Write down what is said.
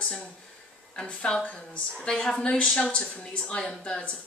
And falcons, but they have no shelter from these iron birds of